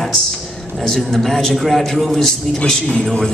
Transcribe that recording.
As in the magic rat drove his sleek machine over the